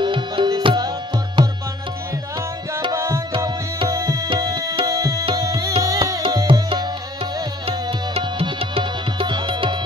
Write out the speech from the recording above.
باندې سر تور تور باندې ړانګه بانګه وي.